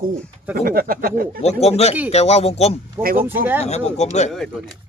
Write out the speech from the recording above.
คู่ ตะกู้ตะกู้ วงกลมด้วย แกว่าวงกลม วงกลมสีแดง ให้วงกลมด้วย เลยตัวนี้